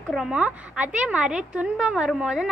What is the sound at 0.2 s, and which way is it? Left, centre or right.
A woman's voice, right.